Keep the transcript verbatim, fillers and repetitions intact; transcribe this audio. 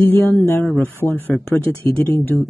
Billion naira refund for a project he didn't do.